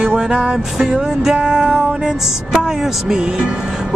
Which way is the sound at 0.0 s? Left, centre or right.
Centre.